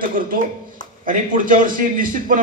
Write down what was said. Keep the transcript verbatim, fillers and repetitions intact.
करतो आणि पुढच्या वर्षी निश्चितपणे.